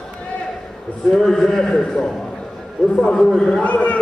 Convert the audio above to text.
O senhor Jefferson, por favor, traga.